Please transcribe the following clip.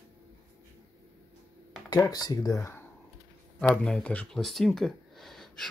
Как всегда, одна и та же пластинка.